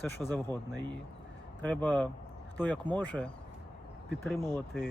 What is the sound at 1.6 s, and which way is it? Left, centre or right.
Speech, centre.